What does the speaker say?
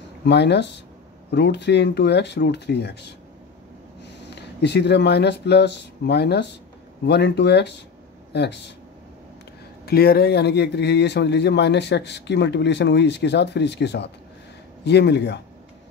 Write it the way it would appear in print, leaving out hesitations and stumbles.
Minus root 3 into x root 3x। इसी तरह minus plus minus 1 into x x। Clear है? यानी कि एक तरीके से ये समझ लीजिए माइनस एक्स की मल्टीप्लिकेशन हुई इसके साथ, फिर इसके साथ, ये मिल गया।